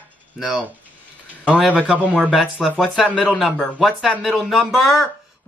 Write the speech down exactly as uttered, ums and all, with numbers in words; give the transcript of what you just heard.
No. I only have a couple more bets left. What's that middle number? What's that middle number?